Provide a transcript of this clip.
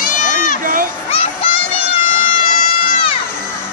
There you go.